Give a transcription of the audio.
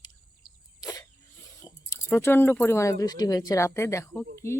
প্রচন্ড পরিমাণে বৃষ্টি হয়েছে রাতে, দেখো কি।